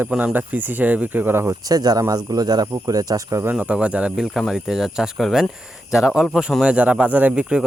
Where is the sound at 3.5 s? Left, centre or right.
Centre.